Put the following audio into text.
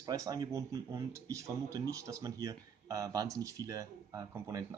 Express angebunden und ich vermute nicht, dass man hier wahnsinnig viele Komponenten